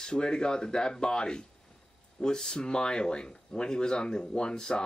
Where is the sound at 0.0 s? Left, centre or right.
Centre.